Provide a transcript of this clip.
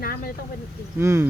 น้ำมันจะต้องเป็นอีก